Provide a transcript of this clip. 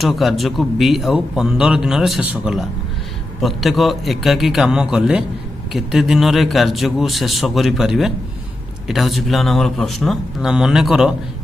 କାର୍ଯ୍ୟକୁ ବି ଆଉ 15 ଦିନରେ ଶେଷ କଲା। ପ୍ରତ୍ୟେକ ଏକାକୀ କାମ କଲେ କେତେ ଦିନରେ କାର୍ଯ୍ୟକୁ ଶେଷ କରିପାରିବେ? ଏଇଟା ହେଉଛି ପିଲାମାନେ ଆମର ପ୍ରଶ୍ନ। ନା ମନେକର।